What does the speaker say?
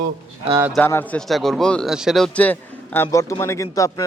জানার চেষ্টা করব। সেটা হচ্ছে বর্তমানে কিন্তু আপনারা।